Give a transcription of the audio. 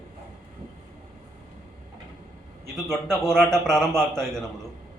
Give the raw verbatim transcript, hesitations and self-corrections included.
ಇದು ದೊಡ್ಡ ಹೋರಾಟ ಪ್ರಾರಂಭ ಆಗ್ತಾ ಇದೆ ನಮ್ಮದು.